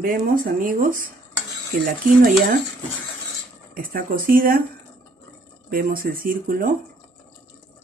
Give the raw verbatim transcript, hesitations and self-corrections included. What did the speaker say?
Vemos, amigos, que la quinoa ya está cocida. Vemos el círculo.